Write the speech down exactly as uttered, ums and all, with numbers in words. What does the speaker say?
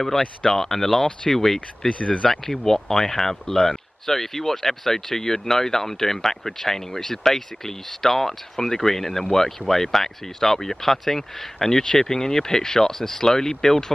Would I start? And the last two weeks, this is exactly what I have learned. So if you watch episode two, you'd know that I'm doing backward chaining, which is basically you start from the green and then work your way back. So you start with your putting and your chipping and your pitch shots and slowly build from